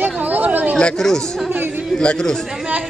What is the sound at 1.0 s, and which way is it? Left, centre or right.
Speech, centre.